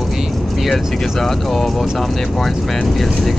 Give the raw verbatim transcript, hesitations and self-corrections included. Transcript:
होगी P L C के साथ और वो सामने points man P L C.